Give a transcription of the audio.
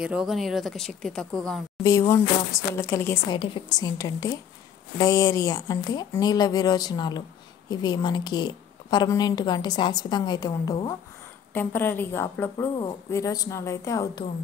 రోగనిరోధక శక్తి తక్కువగా ఉంటుంది. B1 drops వల్ల కలిగే సైడ్ ఎఫెక్ట్స్ ఏంటంటే డయేరియా అంటే నీళ్ళ విరోచనాలు. ఇవి మనకి పర్మనెంట్గా అంటే శాశ్వతంగా అయితే ఉండవు, టెంపరీగా అప్పుడప్పుడు విరోచనాలు అయితే అవుతూ ఉంటాయి.